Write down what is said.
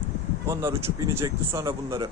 Onlar uçup inecekti. Sonra bunları